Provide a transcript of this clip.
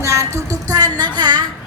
งานทุกๆท่านนะคะ